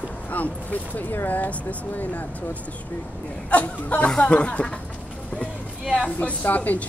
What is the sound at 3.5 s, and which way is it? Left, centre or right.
Speech, left.